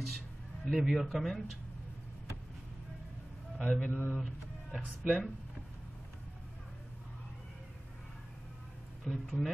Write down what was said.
Leave your comment, I will explain. Click to next.